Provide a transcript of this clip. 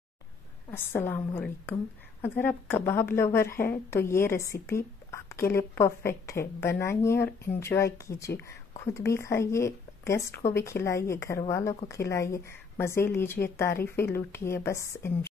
अस्सलाम वालेकुम। अगर आप कबाब लवर हैं तो ये रेसिपी आपके लिए परफेक्ट है। बनाइए और एंजॉय कीजिए, खुद भी खाइए, गेस्ट को भी खिलाइए, घर वालों को खिलाइए, मज़े लीजिए, तारीफ़ें लूटिए, बस एंजॉय।